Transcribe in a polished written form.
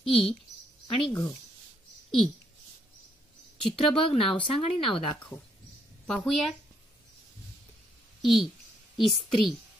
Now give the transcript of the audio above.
E आणि घ. E. चित्र बघ, नाव सांग आणि नाव दाखव. पाहूयात. ई, इस्त्री.